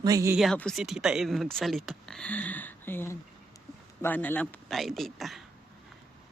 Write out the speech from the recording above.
Mahihiya po si Tita Amy magsalita. Ayan. Ba na lang po tayo dito.